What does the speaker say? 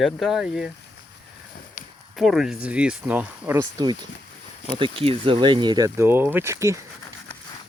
Виглядає. Поруч, звісно, ростуть отакі зелені рядовочки.